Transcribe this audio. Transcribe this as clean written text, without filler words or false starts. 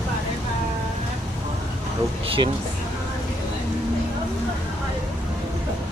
ลูกชิ้น